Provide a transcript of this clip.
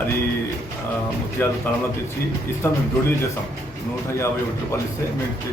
అది ముత్యాలు తలంలో తెచ్చి ఇస్తాం, మేము జోడీలు చేస్తాం. 151 రూపాయలు ఇస్తే మేము.